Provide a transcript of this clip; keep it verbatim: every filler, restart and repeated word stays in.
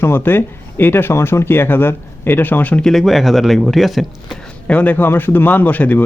মতে এটা সমান সমান কি এক হাজার, এটা সমান সমান কি লিখবো? এক হাজার লিখবো, ঠিক আছে? এখন দেখো, আমরা শুধু মান বসাই দিব।